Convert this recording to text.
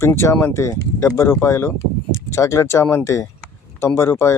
Pink చామంతి 70 రూపాయలు, chocolate చామంతి 90 రూపాయలు.